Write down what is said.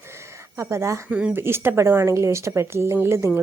അപ്പോൾ അതാ ഇഷ്ടപ്പെടുവാണെങ്കിലും ഇഷ്ടപ്പെട്ടില്ലെങ്കിലും നിങ്ങൾ.